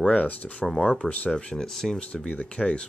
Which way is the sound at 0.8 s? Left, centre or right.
Centre.